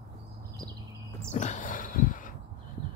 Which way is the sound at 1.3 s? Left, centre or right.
Left.